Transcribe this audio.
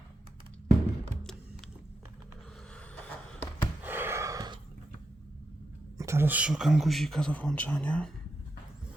Teraz szukam guzika do włączania.